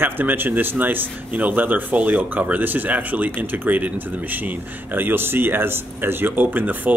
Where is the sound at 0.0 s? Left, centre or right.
Right.